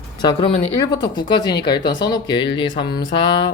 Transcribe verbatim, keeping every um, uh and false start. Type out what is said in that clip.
자, 그러면 일부터 구까지니까 일단 써놓을게요. 일, 이, 삼, 사,